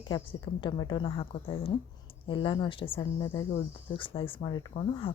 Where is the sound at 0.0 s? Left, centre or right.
Left.